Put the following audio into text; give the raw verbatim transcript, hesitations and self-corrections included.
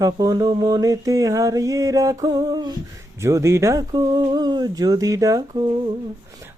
স্বপন মনেতে হারিয়ে রাখো, যদি ডাকো, যদি ডাকো।